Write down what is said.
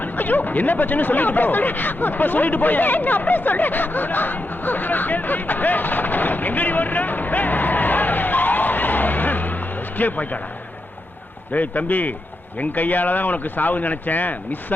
ஐயோ, என்ன பிரச்சனை சொல்லிட்டு போ. இப்ப சொல்லிட்டு போய். நான் அப்புறம் சொல்றேன். எங்கடி ஓடுற? எஸ்கேப் ஆயிட்டாடா. டேய் தம்பி, என் கையால தான் உனக்கு சாவு நினைச்சேன், மிஸ்.